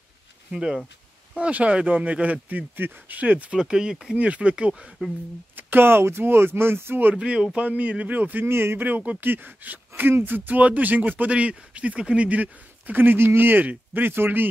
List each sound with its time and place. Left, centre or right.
0.5 s speech: centre
3.5 s speech: centre
5.6 s speech: right
7.2 s speech: centre
8.5 s speech: right
8.7 s speech: right